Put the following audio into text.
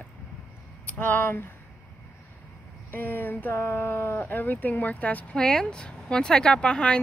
And everything worked as planned. Once I got behind